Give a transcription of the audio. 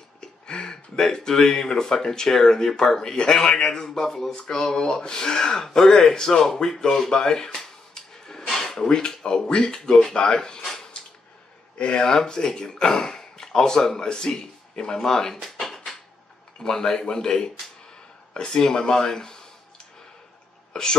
There ain't even a fucking chair in the apartment yet. I got this buffalo skull on the wall. Okay, so a week goes by. A week goes by. And I'm thinking, all of a sudden I see in my mind, one night, one day, I see in my mind a